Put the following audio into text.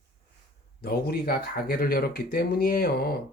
너구리가 가게를 열었기 때문이에요.